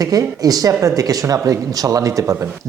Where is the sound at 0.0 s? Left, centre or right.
Right.